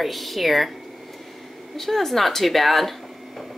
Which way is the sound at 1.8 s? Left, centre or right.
Centre.